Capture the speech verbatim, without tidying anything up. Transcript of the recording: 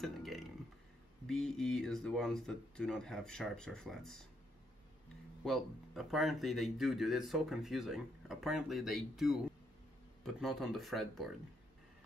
In the game. B E is the ones that do not have sharps or flats. Well, apparently they do, dude. It's so confusing. Apparently they do, but not on the fretboard.